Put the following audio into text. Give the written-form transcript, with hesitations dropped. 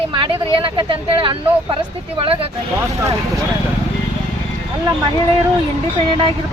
ಮಾಡಿದ್ರೆ ಏನಾಕತ್ತೆ ಅಂತೇಳಿ ಅನ್ನೋ ಪರಿಸ್ಥಿತಿ ಒಳಗ. ಅಲ್ಲ, ಮಹಿಳೆಯರು ಇಂಡಿಪೆಂಡೆಂಟ್ ಆಗಿರ್ಬೇಕು.